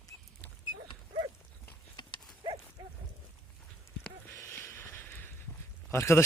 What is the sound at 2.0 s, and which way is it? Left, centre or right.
Dog, left.